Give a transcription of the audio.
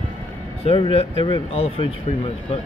So all the food's pretty much